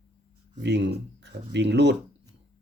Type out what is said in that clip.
วิ่งครับ วิ่งรูด